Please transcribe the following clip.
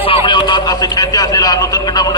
सामने होतात असे ख्याती असलेला नूतन क्रीडा मंडळ.